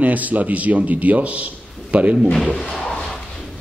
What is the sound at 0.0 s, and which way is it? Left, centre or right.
Speech, right.